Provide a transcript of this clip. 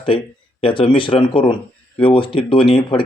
याचं मिश्रण करून व्यवस्थित दोन्ही.